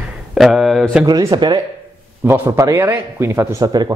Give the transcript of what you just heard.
Siamo curiosi di sapere il vostro parere, quindi fateci sapere qua.